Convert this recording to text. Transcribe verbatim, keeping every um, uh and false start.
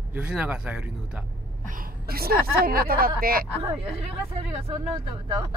吉永小百合の歌。吉永小百合の歌だって。吉永小百合がそんな歌歌う。